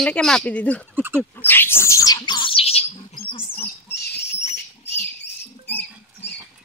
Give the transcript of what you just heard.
કેમ આપી દીધું?